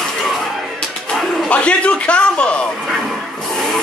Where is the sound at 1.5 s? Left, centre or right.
Left.